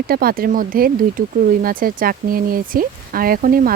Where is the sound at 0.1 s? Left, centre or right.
Right.